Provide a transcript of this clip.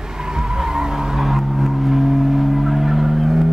(no speech)